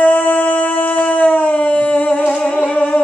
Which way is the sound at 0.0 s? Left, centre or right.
Left.